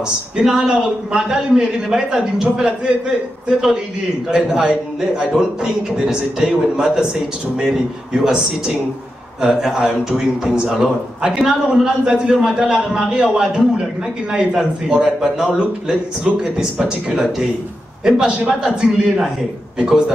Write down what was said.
Ke nahana hore Martha le Mary ne ba etsa dintho fela tse tlwaelehileng ka And I don't think there is a day when Martha said to Mary, "You are sitting, I am doing things alone." Ha ke nahane hore ho na letsatsi leo Martha la re Maria wa dula, nna ke nna etsang sena. All right, but now let's look at this particular day. Empa Sheba tsatsing lena he. Because